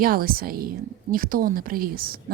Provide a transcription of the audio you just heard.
Боялися, і ніхто не привіз.